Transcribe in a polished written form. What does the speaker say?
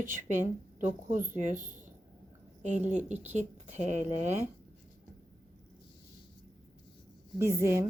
3952 TL bizim.